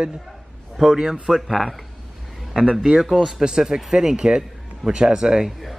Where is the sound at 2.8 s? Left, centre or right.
Centre.